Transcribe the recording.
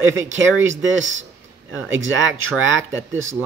If it carries this exact track that this